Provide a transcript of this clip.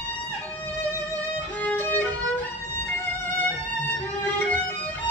(no speech)